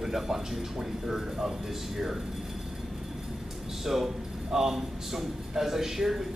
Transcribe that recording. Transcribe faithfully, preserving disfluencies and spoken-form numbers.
Opened up on June twenty-third of this year. So, um, so as I shared with